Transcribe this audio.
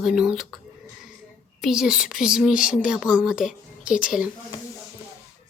Abone olduk. Biz de sürprizimi şimdi yapalım hadi. Geçelim.